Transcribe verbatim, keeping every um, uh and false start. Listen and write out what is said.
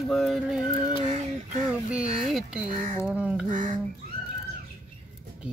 মোবাইলের ছবিতে বন্ধু।